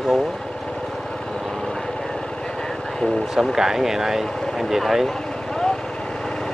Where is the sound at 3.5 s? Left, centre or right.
Centre.